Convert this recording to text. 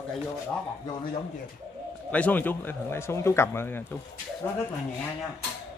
Vô đó bọc vô nó giống chưa? Lấy xuống rồi chú, lấy xuống chú cầm rồi chú. Nó rất là nhẹ nha.